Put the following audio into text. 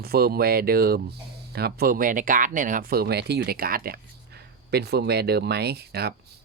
เฟิร์มแวร์เดิมนะครับเฟิร์มแวร์ในการ์ดเนี่ยนะครับเฟิร์มแวร์ที่อยู่ในการ์ดเนี่ย เป็นเฟิร์มแวร์เดิมไหมนะครับ